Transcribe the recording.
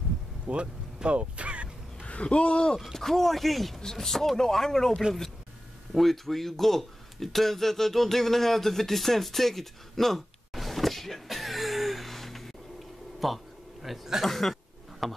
What? Oh. Oh, crikey! Slow, no, I'm gonna open up the... Wait, where you go? It turns out I don't even have the 50 cents. Take it. No. Shit. Fuck. Right. I'm